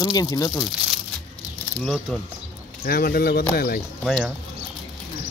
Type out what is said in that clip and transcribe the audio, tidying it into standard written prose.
নতুন কিনছি, নতুন নতুন। হ্যাঁ, আমার বদলাই লাই। ভাইয়া।